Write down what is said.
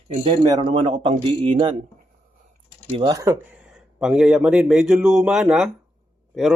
And then meron naman ako pang diinan. Di ba? Pangyayamanin. Medyo luma na. Pero